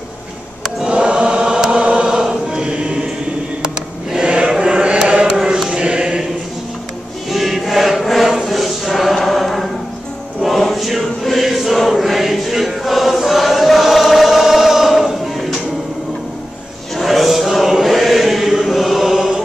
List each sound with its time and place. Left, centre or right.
0.8 s choir: right
2.0 s music: centre
3.6 s a sound: centre
4.6 s chant: right
5.0 s a sound: right
5.7 s choir: right
7.2 s chant: centre
10.4 s choir: centre
16.9 s chant: centre